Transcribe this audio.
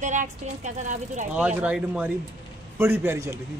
तेरा एक्सपीरियंस कैसा रहा अभी तू राइड पे गया था? आज राइड हमारी बड़ी प्यारी चल रही थी।